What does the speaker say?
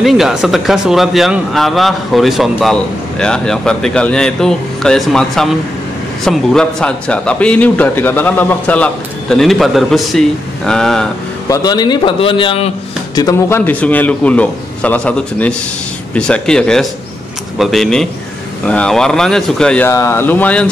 Ini nggak setegas urat yang arah horizontal ya, yang vertikalnya itu kayak semacam semburat saja. Tapi ini udah dikatakan tampak jalak dan ini badar besi. Nah, batuan ini batuan yang ditemukan di Sungai Lukulo, salah satu jenis biseki ya guys, seperti ini. Nah, warnanya juga ya lumayan.